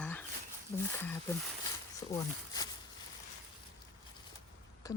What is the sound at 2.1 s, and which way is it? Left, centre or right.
Speech, centre.